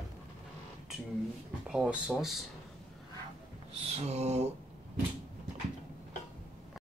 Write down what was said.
to power source. So.